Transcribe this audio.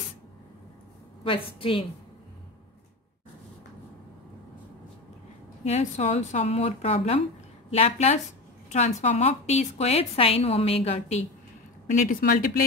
Question. Here solve some more problem. Laplace transform of t squared sin omega t. When it is multiplied